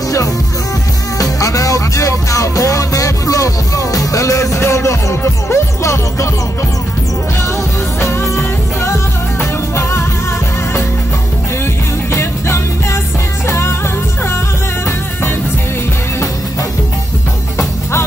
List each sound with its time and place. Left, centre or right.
1.1 s music: left
4.6 s music: left
8.0 s music: left
11.6 s music: left